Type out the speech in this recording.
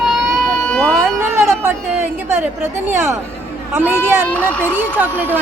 ஒன்றும் இல்லடா பாட்டு. இங்கே பாரு பிரதன்யா, அமைதியாக இருந்தனா பெரிய சாக்லேட்.